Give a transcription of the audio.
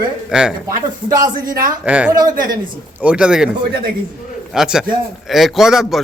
হ্যাঁ। বাটে ফুটা আছে কিনা, ওটা আমি দেখে নিছি। ওইটা দেখে নিছি। ওইটা দেখেছি। আচ্ছা, কয় দাঁত বয়স?